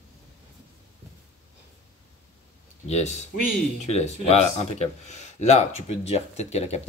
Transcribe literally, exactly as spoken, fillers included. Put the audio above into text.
Yes. Oui. Tu laisses. Voilà, Tu laisses. Impeccable. Là, tu peux te dire peut-être qu'elle a capté.